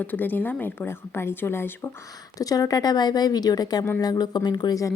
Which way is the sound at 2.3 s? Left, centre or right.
Left.